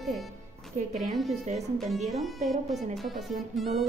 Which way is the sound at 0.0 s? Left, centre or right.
Centre.